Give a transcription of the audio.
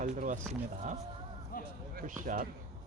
잘 들어왔습니다. Good shot.